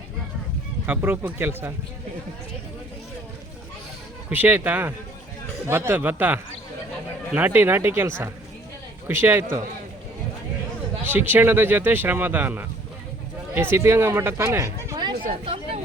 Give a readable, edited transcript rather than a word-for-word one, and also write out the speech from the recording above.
ಅಪರೂಪದ ಕೆಲಸ. ಖುಷಿ ಆಯ್ತಾ? ಭತ್ತ ಭತ್ತ ನಾಟಿ ನಾಟಿ ಕೆಲಸ ಖುಷಿ ಆಯಿತು. ಶಿಕ್ಷಣದ ಜೊತೆ ಶ್ರಮದಾನ. ಏ, ಸಿದ್ಧಗಂಗಾ ಮಠ ತಾನೇ?